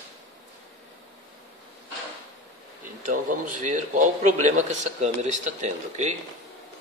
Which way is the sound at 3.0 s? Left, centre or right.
Right.